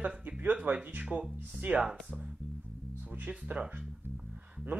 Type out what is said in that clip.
И пьет водичку сеансов. Звучит страшно. Но